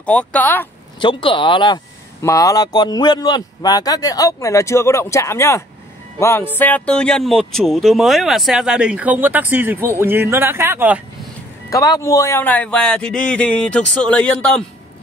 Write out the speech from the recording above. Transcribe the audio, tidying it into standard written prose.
Có cỡ, chống cửa là mở là còn nguyên luôn. Và các cái ốc này là chưa có động chạm nhá. Vâng, xe tư nhân một chủ từ mới và xe gia đình không có taxi dịch vụ, nhìn nó đã khác rồi. Các bác mua em này về thì đi thì thực sự là yên tâm.